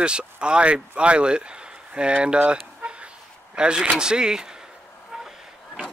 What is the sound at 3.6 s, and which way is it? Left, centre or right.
Speech, centre.